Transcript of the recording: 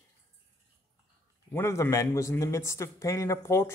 One of the men was in the midst of painting a portrait.